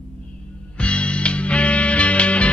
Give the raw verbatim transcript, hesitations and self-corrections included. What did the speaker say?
(no speech)